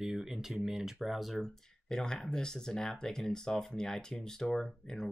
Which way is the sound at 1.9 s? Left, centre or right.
Centre.